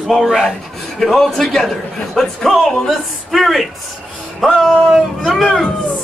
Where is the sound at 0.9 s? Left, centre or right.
Centre.